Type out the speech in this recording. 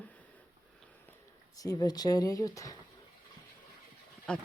Ці вечеряють. А.